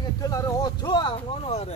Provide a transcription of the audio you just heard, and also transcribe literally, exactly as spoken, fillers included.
Ngedol arek ojo ah ngono arek.